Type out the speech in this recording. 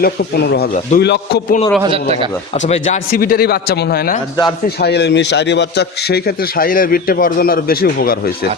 2,15,000। 2,15,000 টাকা। আচ্ছা ভাই, জার্সি বিটারই বাচ্চা মনে হয় না? জার্সি সাইলের মিশ আইরি বাচ্চা, সেই ক্ষেত্রে সাইলের বিটতে পাওয়ার জন্য আরো বেশি উপকার হয়েছে।